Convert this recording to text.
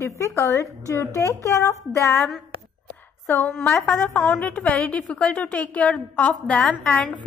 Difficult to take care of them. So my father found it very difficult to take care of them and.